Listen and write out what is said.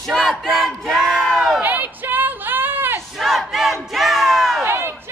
Shut them down! HLS! Shut them down!